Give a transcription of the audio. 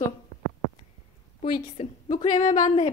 Bu ikisi. Bu kremi ben de hep